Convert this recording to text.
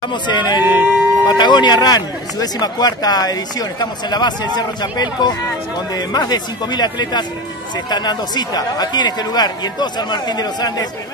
Estamos en el Patagonia Run, en su 14ª edición. Estamos en la base del Cerro Chapelco, donde más de 5.000 atletas se están dando cita aquí en este lugar y en todo San Martín de los Andes.